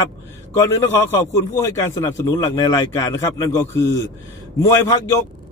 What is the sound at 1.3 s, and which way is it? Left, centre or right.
A man's voice, centre.